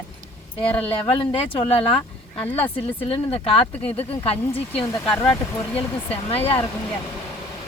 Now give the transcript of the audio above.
வேறு லெவலுண்டே சொல்லலாம். நல்லா சில்லு சில்லுன்னு இந்த காற்றுக்கும் இதுக்கும் கஞ்சிக்கும் இந்த கருவாட்டு பொரியலுக்கும் செமையாக இருக்குங்க.